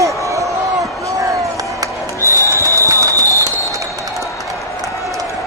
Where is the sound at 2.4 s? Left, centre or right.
Right.